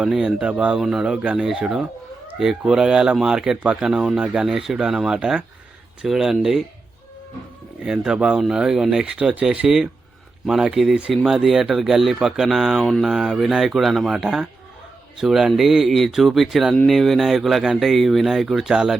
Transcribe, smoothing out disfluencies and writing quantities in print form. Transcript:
ఎంత బాగున్నాడో గణేశుడు. ఈ కూరగాయల మార్కెట్ పక్కన ఉన్న గణేశుడు అన్నమాట. చూడండి ఎంత బాగున్నాడో. ఇక నెక్స్ట్ వచ్చేసి మనకి ఇది సినిమా థియేటర్ గల్లీ పక్కన ఉన్న వినాయకుడు అన్నమాట. చూడండి, ఈ చూపించిన అన్ని వినాయకుల కంటే ఈ వినాయకుడు చాలా.